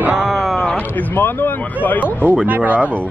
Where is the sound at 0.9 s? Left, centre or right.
Left.